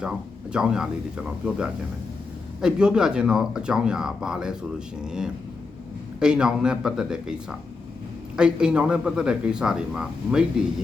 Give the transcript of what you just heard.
အကြောင်းအရာလေးတွေကျွန်တော်ပြောပြခြင်းတယ်။အဲ့ပြောပြခြင်းတော့အကြောင်းအရာကဘာလဲဆိုလို့ရှိရင်အိမ်ထောင်နဲ့ပတ်သက်တဲ့ကိစ္စ။အဲ့အိမ်ထောင်နဲ့ပတ်သက်တဲ့ကိစ္စတွေမှာမိတ်တွေ